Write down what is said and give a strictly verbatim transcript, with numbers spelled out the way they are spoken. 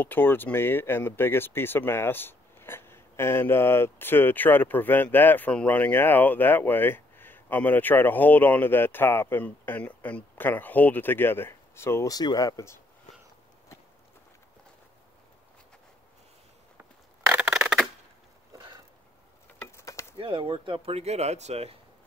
Towards me and the biggest piece of mass. And uh, to try to prevent that from running out that way, I'm gonna try to hold on to that top and, and, and kind of hold it together. So we'll see what happens. Yeah, that worked out pretty good, I'd say.